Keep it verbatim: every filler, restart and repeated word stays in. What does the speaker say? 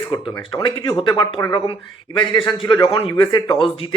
করতো ম্যাচটা। অনেক কিছু হতে পারতো, অনেক রকম ইমাজিনেশন ছিল। যখন ইউএসএ টস জিতে।